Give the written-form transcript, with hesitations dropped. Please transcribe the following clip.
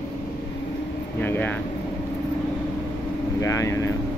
Nhà ga. Nhà ga nha anh em.